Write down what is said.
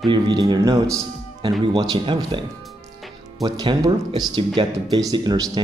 Rereading your notes, and rewatching everything. What can work is to get the basic understanding.